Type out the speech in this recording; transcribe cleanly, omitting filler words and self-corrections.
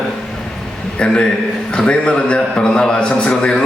എന്റെ ഹൃദയം നിറഞ്ഞ പിറന്നാൾ ആശംസകൾ നേരുന്നു.